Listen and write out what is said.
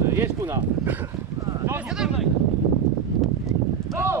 Jedź kuna.